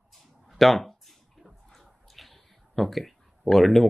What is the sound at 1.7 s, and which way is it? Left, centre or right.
Speech, centre.